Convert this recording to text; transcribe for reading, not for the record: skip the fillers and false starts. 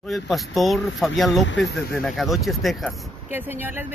Soy el pastor Fabián López desde Nacogdoches, Texas. Que el Señor les